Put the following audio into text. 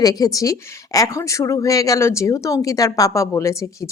রেখেছি। এখন শুরু হয়ে গেল, যেহেতু অঙ্কিতার পাপা বলেছে।